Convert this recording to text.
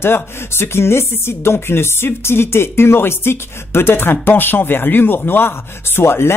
Ce qui nécessite donc une subtilité humoristique, peut-être un penchant vers l'humour noir, soit.